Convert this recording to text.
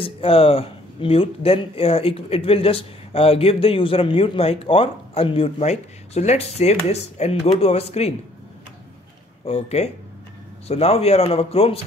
Mute, then it will just give the user a mute mic or unmute mic. So let's save this and go to our screen. Okay, so now we are on our Chrome.